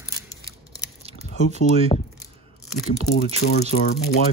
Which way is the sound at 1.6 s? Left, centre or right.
Left.